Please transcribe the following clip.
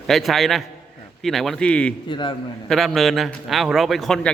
แพ้ชัยนะ ที่ไหนวันที่ ที่ราชดำเนิน ราชดำเนินนะเอาเราเป็นคนจาก